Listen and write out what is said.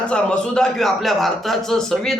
मसुदा किंवा आपल्या भारताचं संविधान.